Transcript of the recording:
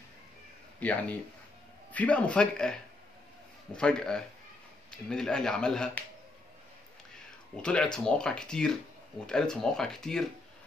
يعني في بقى مفاجأة النادي الأهلي عملها وطلعت في مواقع كتير واتقالت في مواقع كتير.